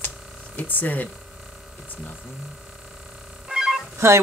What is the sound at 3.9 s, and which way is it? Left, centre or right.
Telephone dialing, right.